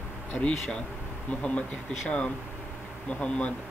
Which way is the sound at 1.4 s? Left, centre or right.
Centre.